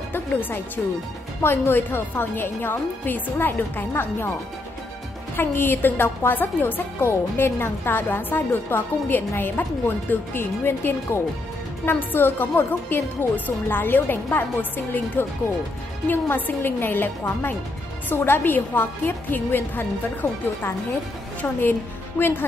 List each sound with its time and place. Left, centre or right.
0.1 s music: left
1.4 s a woman's voice: left
5.3 s a woman's voice: left
22.2 s a woman's voice: left